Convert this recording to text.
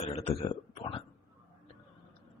ஒரு இடத்துக்கு போனேன்.